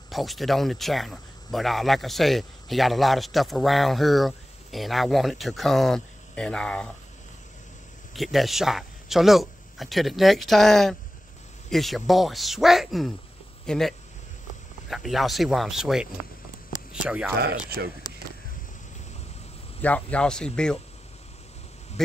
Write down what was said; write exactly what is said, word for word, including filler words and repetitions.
Post it on the channel. But uh, like I said, he got a lot of stuff around here, and I wanted to come and uh, get that shot. So look, until the next time, it's your boy sweating in that. Y'all see why I'm sweating? Show y'all this. Choking. Y'all, y'all see Bill?